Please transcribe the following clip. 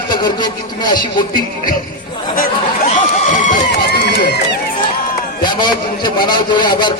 व्यक्त करतो की तुम्ही अशी मोठी पाठवून दिली, त्यामुळे तुमचे मनावर तेवढे आभार.